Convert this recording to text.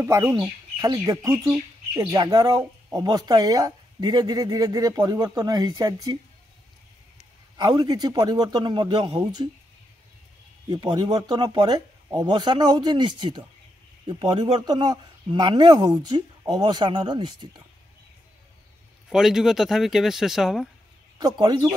ପାରୁନୁ, ଖାଲି ଦେଖୁଛୁ ଏ ଜାଗାର ଅବସ୍ଥା ଏଇଆ। ଧୀରେ ଧୀରେ ଧୀରେ ଧୀରେ ପରିବର୍ତ୍ତନ ହେଇସାରିଛି, ଆହୁରି କିଛି ପରିବର୍ତ୍ତନ ମଧ୍ୟ ହେଉଛି। ଏ ପରିବର୍ତ୍ତନ ପରେ ଅବସାନ ହେଉଛି ନିଶ୍ଚିତ। ଏ ପରିବର୍ତ୍ତନ ମାନେ ହେଉଛି ଅବସାନର ନିଶ୍ଚିତ। କଳିଯୁଗ ତଥାପି କେବେ ଶେଷ ହେବ? ତ କଳିଯୁଗ।